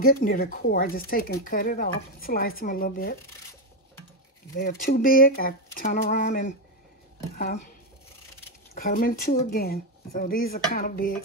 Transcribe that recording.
Get near the core, I just take and cut it off, slice them a little bit. If they're too big, I turn around and cut them in two again. So these are kind of big.